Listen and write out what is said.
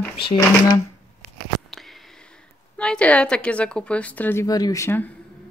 Przyjemne. No i tyle, takie zakupy w Stradivariusie.